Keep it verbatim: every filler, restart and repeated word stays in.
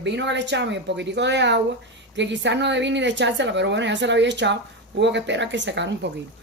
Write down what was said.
Vino que le echamos y un poquitico de agua, que quizás no debí ni de echársela, pero bueno, ya se la había echado. Hubo que esperar que secara un poquito.